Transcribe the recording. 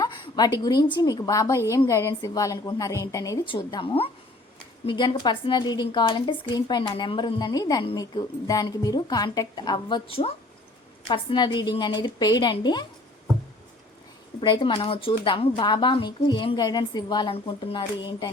వాటి గురించి మీకు బాబా ఏం గైడెన్స్ ఇవ్వాలనుకుంటున్నారు ఏంటనేది చూద్దాము. మీకు కనుక పర్సనల్ రీడింగ్ కావాలంటే స్క్రీన్ పైన నా నెంబర్ ఉందని, దానికి మీరు కాంటాక్ట్ అవ్వచ్చు. పర్సనల్ రీడింగ్ అనేది పెయిడ్ అండి. ఇప్పుడైతే మనం చూద్దాము బాబా మీకు ఏం గైడెన్స్ ఇవ్వాలనుకుంటున్నారు ఏంటని.